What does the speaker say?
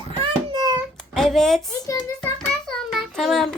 Anne. Evet. İlk önce sen kay, sonra ben kayayım. Tamam.